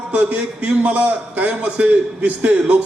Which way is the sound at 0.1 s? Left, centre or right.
Right.